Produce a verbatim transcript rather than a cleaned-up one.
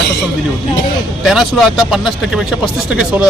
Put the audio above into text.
आश्वासन दिली होती, त्यांना सुद्धा आता पन्नास टक्केपेक्षा पस्तीस टक्के सवलत.